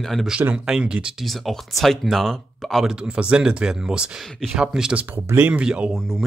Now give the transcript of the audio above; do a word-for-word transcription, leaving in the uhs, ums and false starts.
Eine Bestellung eingeht, diese auch zeitnah bearbeitet und versendet werden muss. Ich habe nicht das Problem wie Aonuma.